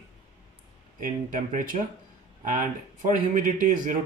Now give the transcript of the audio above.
in temperature, and for humidity 0